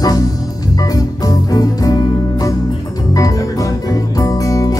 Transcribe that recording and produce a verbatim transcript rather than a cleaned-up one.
Everybody.